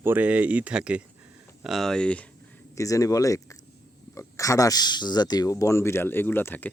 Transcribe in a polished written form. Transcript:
পরে থাকে, ওই কি জানি বলে, খাড়াস জাতীয় বন বিড়াল, এগুলা থাকে।